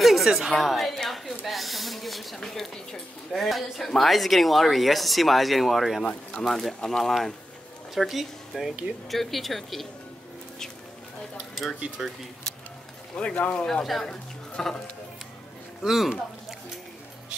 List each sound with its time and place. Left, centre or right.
0.0 s a sound: centre
2.4 s speech: centre
13.1 s speech: left
13.6 s speech: centre
15.8 s speech: centre